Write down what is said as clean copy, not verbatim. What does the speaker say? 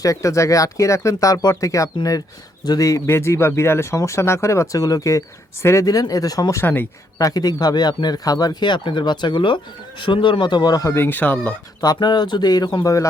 একটা জায়গায় আটকিয়ে রাখলেন, তারপর থেকে আপনার যদি বেজি বা বিড়ালে সমস্যা না করে বাচ্চাগুলোকে ছেড়ে দিলেন, এতে সমস্যা নেই। প্রাকৃতিকভাবে আপনার খাবার খেয়ে আপনাদের বাচ্চাগুলো সুন্দর মতো বড় হবে ইনশাআল্লাহ। তো আপনারাও যদি এরকমভাবে।